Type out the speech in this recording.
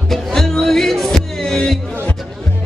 And we'd sing.